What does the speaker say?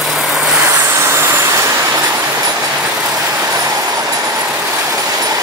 (no speech)